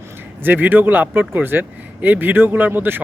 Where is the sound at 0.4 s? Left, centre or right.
Right.